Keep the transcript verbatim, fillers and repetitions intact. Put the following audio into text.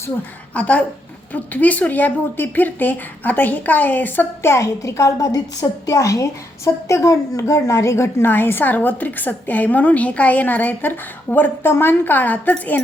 आता पृथ्वी सूर्याभोवती फिरते. आता हे काय आहे? सत्य आहे, त्रिकालबाधित सत्य आहे, सत्य घड घडणारी घटना आहे, सार्वत्रिक सत्य आहे. म्हणून हे काय येणार आहे? तर वर्तमान काळातच येणार.